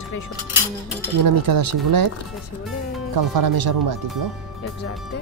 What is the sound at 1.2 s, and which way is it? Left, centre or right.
Speech, right.